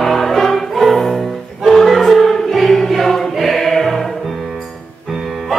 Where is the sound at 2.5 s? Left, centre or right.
Centre.